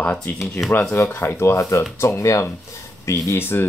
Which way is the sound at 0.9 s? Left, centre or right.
Left.